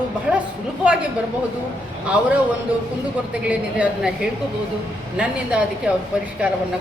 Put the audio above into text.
ಬಹಳ ಸುಲಭವಾಗಿ ಬರಬಹುದು. ಅವರ ಒಂದು ಕುಂದುಕೊರತೆಗಳೇನಿದೆ ಅದನ್ನ ಹೇಳ್ಕೋಬಹುದು. ನನ್ನಿಂದ ಅದಕ್ಕೆ ಅವ್ರ ಪರಿಷ್ಕಾರವನ್ನು.